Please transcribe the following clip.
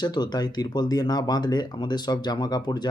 তো তাই তিরপল দিয়ে না বাঁধলে আমাদের সব জামা কাপড় যা।